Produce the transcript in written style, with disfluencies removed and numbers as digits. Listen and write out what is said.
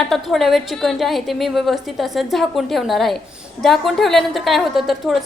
आता थोड्या वेळ चिकन जे आहे ते मी व्यवस्थित असं झाकून ठेवणार आहे. झाकून ठेवल्यानंतर काय होतं तर थोडंसं.